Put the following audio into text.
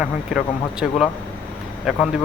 এখন কীরকম হচ্ছে এগুলো। এখন দিব।